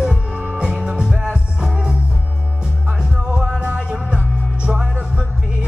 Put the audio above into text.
Ain't the best thing. I know what I am not. You try to put me.